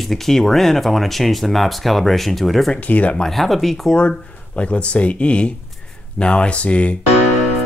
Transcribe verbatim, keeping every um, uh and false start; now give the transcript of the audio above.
The key we're in, if I want to change the map's calibration to a different key that might have a B chord, like let's say E, now I see.